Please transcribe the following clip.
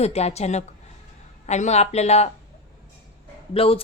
होते अचानक आणि मग आपल्याला ब्लाऊज.